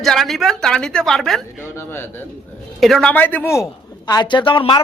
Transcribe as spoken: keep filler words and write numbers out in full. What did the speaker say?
যারা নিবেন তারা নিতে পারবেন। এটাও নামায় দেন। এটা নামাই দেবো। আচ্ছা, তো আমার।